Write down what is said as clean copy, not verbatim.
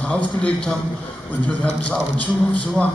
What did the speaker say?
Aufgelegt haben. Und wir werden es auch in Zukunft so machen.